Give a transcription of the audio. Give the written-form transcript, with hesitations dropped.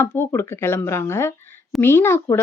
பூ கொடுக்க கிளம்புறாங்க. மீனா கூட.